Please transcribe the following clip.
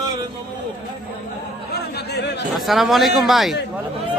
আসসালামু আলাইকুম ভাই।